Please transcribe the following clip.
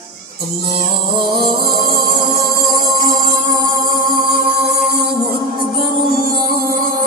الله أكبر.